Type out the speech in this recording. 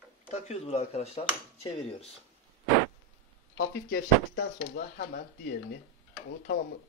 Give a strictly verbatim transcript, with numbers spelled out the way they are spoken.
Takıyoruz bunu arkadaşlar. Çeviriyoruz. Hafif gevşettikten sonra hemen diğerini, onu tamam.